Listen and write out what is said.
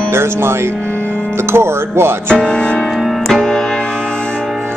There's the chord, watch.